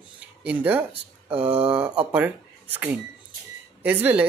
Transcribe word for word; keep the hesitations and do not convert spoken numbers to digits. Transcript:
in the uh, upper screen, as well.